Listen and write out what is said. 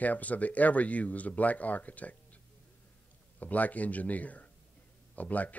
Campus have they ever used a black architect, a black engineer, a black